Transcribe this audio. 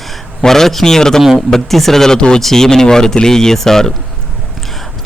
వరలక్ష్మీ వ్రతము భక్తి శ్రద్ధలతో చేయమని వారు తెలియజేశారు.